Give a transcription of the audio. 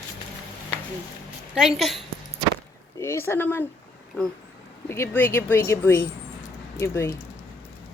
Kain ka. Isa naman. Oh. Giboy, giboy, giboy. Giboy.